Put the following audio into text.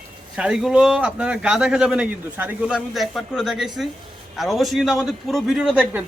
শাড়িগুলো আপনারা গা দেখা যাবে না কিন্তু, শাড়িগুলো আমি কিন্তু এক পাট করে দেখাইছি। আর অবশ্যই কিন্তু আমাদের পুরো ভিডিওটা দেখবেন।